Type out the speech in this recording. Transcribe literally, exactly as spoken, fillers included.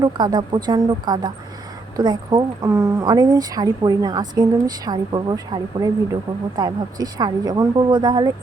কাদা, প্রচণ্ড কাদা। তো দেখো, অনেকদিন শাড়ি পরি না, আজকে কিন্তু আমি শাড়ি পরবো, শাড়ি পরে ভিডিও করবো। তাই ভাবছি শাড়ি যখন পরবো তাহলে।